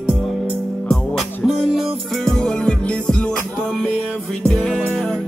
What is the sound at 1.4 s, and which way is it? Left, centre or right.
Music, centre.